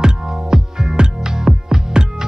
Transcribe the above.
(no speech)